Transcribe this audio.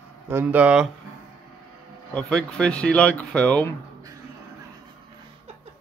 And I think fishy like film.